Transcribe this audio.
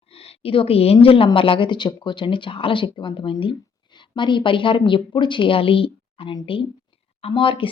ఇది ఒక Angel number లాగా అయితే చెప్పుకోవచ్చండి. చాలా శక్తివంతమైంది. మరి ఈ పరిహారం ఎప్పుడు చేయాలి అని అంటే అమ్మవారికి.